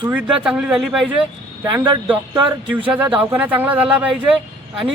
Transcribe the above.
सुविधा चांगली झाली पाहिजे. त्यानंतर डॉक्टर, दिवसाचा दवाखाना चांगला झाला पाहिजे आणि.